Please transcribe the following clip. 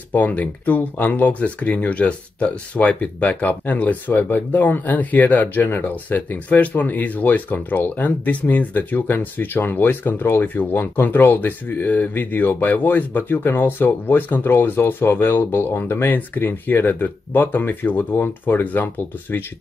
Responding. To unlock the screen, you just swipe it back up, and let's swipe back down, and here are general settings. First one is voice control, and this means that you can switch on voice control if you want control this video by voice, but you can also, voice control is also available on the main screen here at the bottom if you would want, for example, to switch it.